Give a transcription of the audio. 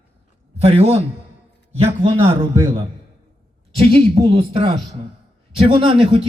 Фаріон, як вона робила? Чи їй було страшно? Чи вона не хотіла?